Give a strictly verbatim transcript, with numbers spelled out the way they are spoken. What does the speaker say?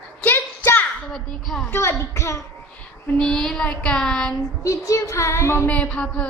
เจ๊จ้า สวัสดีค่ะ สวัสดีค่ะ วันนี้รายการ ยิชื่อพาย โมเมพาเพล